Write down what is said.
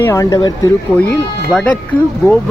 ஆண்டவர் திருக்கோயில் வடக்கு கோபுர.